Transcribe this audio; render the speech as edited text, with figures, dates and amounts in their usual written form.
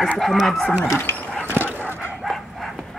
Mr. Kamadi Somadi.